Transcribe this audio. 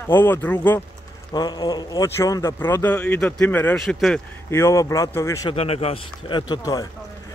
Ovo drugo, hoće on da proda i da time rešite i ovo blato više da ne gazite. Eto, to je.